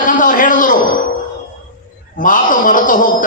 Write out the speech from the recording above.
ಅವ್ರು ಹೇಳಿದ್ರು, ಮಾತು ಮರೆತು ಹೋಗ್ತಾ.